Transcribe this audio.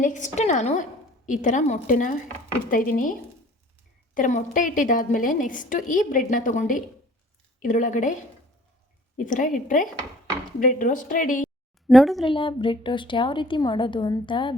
Next ನಾನು ಈ ಥರ ಮೊಟ್ಟೆನ ಇಡ್ತಾಯಿದ್ದೀನಿ. ಈ ಥರ ಮೊಟ್ಟೆ ಇಟ್ಟಿದ್ದಾದಮೇಲೆ ನೆಕ್ಸ್ಟು ಈ ಬ್ರೆಡ್ನ ತೊಗೊಂಡು ಇದರೊಳಗಡೆ ಈ ಥರ ಇಟ್ಟರೆ bread roast ready. ನೋಡಿದ್ರಲ್ಲ ಬ್ರೆಡ್ ರೋಸ್ಟ್ ಯಾವ ರೀತಿ ಮಾಡೋದು ಅಂತ.